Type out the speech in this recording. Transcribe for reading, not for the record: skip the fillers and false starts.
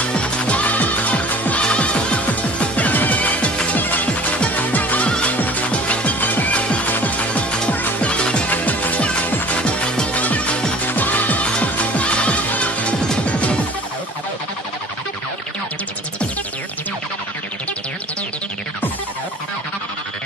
(no speech)